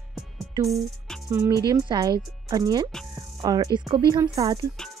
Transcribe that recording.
2 medium size onion और इसको भी हम साथ ही।